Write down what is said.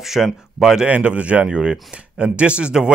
By the end of the January. And this is the way.